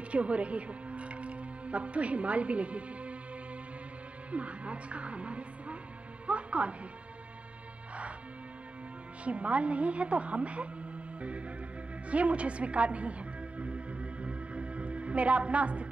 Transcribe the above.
क्यों हो रही हो? अब तो हिमाल भी नहीं है। महाराज का हमारे सिवाय और कौन है? हिमाल नहीं है तो हम हैं? ये मुझे स्वीकार नहीं है। मेरा अपना अस्तित्व।